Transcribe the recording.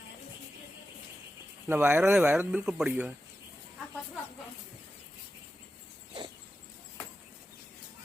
ના, વાયરો ને વાયરો તો બિલકુલ પડી ગયો.